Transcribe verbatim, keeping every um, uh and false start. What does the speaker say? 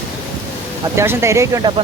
അത്യാവശ്യം തിരയൊക്കെ ഉണ്ട്. അപ്പം.